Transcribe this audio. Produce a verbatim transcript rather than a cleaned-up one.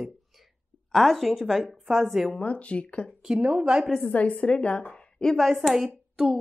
A gente vai fazer uma dica que não vai precisar esfregar e vai sair tudo.